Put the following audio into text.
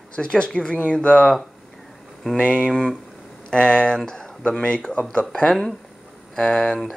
So it's just giving you the name and the make of the pen and